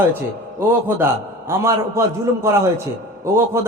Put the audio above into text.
হয়েছে, ও খোদা, আমার উপর জুলুম করা হয়েছে, ও খোদা।